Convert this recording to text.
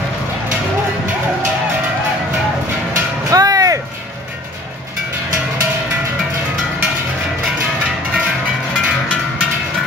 Hey!